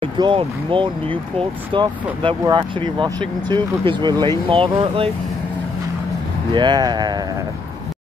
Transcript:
My god, more Newport stuff that we're actually rushing to because we're late moderately. Yeah.